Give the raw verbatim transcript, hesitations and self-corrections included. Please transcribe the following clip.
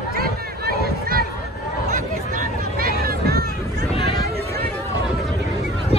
General I S I. Pakistan का पहला नाम general I S I.